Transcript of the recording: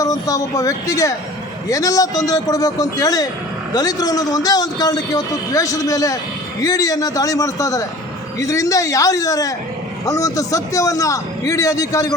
ಇರುವಂಥ ಒಬ್ಬ ವ್ಯಕ್ತಿಗೆ ಏನೆಲ್ಲ ತೊಂದರೆ ಕೊಡಬೇಕು ಅಂತೇಳಿ ದಲಿತರು ಅನ್ನೋದು ಒಂದೇ ಒಂದು ಕಾರಣಕ್ಕೆ ಇವತ್ತು ದ್ವೇಷದ ಮೇಲೆ ಇಡಿಯನ್ನು ದಾಳಿ ಮಾಡಿಸ್ತಾ ಇದ್ದಾರೆ. ಇದರಿಂದ ಯಾರಿದ್ದಾರೆ ಅನ್ನುವಂಥ ಸತ್ಯವನ್ನು ಇಡಿ ಅಧಿಕಾರಿಗಳು.